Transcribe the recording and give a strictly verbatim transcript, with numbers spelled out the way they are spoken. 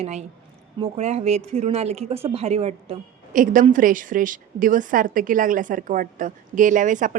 नाही. मोकळ्या हवेत फिरून आलं की कसं भारी वाटतं, एकदम फ्रेश फ्रेश, दिवस सार्थकी लागल्यासारखं वाटतं. गेल्या वेळेस आपण.